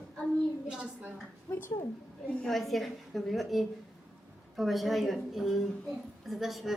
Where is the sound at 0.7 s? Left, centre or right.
Centre.